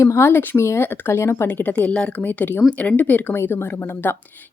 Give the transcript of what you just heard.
மகாலட்சுமியை கல்யாணம் பண்ணிக்கிட்டது எல்லாருக்குமே தெரியும். 2 பேருக்குமே இது மறுமணம் தான்.